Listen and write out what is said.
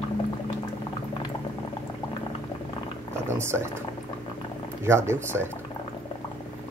Tá dando certo. Já deu certo.